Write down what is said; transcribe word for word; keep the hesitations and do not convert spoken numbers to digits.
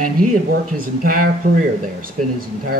And he had worked his entire career there, spent his entire